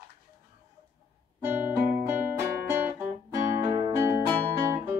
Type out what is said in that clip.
(no speech)